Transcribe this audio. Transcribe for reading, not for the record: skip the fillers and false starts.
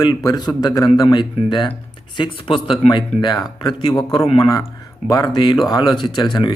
పరిశుద్ధ గ్రంథం అవుతుందా, సెక్స్ పుస్తకం అవుతుందా? ప్రతి ఒక్కరూ మన భారతీయులు ఆలోచించాల్సిన విషయం.